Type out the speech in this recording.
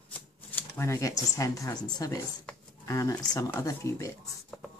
When I get to 10,000 subbies and some other few bits.